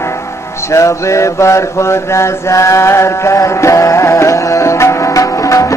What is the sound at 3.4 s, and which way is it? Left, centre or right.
Music, left.